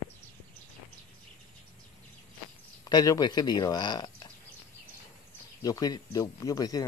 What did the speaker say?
ได้ยกไปขึ้นดีหรอวะ ยกไปขึ้น